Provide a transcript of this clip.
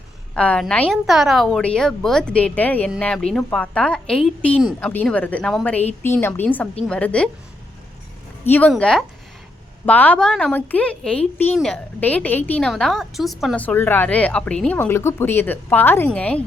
நயன்தாராவுடைய birth date என்ன அப்படின்னு பார்த்தா 18 அப்படின்னு வருது. நவம்பர் 18 அப்படின்னு சம்திங் வருது. இவங்க பாபா நமக்கு 18 டேட் 18 தான் சூஸ் பண்ண சொல்கிறாரு அப்படின்னு இவங்களுக்கு புரியுது. பாருங்க.